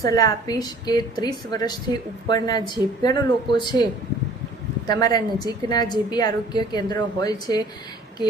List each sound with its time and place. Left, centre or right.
0.0 s a woman's voice: centre
4.9 s a woman's voice: centre